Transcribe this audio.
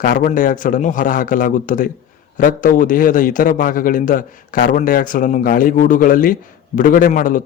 Carbon ಡೈಆಕ್ಸೈಡನ್ನು ಹೊರಹಾಕಲಾಗುತ್ತದೆ. ರಕ್ತವು ದೇಹದ ಇತರ ಭಾಗಗಳಿಂದ ಕಾರ್ಬನ್ ಡೈಆಕ್ಸೈಡನ್ನು ಗಾಳಿಗೂಡುಗಳಲ್ಲಿ ಬಿಡುಗಡೆ ಮಾಡಲು.